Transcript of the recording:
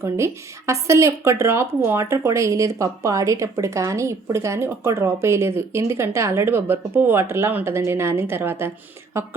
అస్సలు ఒక్క drop water కూడా వేయలేదు పప్పు ఆడేటప్పుడు కానీ ఇప్పుడు కానీ ఒక్క డ్రాప్ వేయలేదు. ఎందుకంటే ఆల్రెడీ బొబ్బరిపప్పు వాటర్లా ఉంటుందండి నానిన తర్వాత. ఒక్క